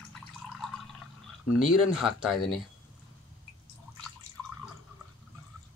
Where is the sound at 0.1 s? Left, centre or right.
Centre.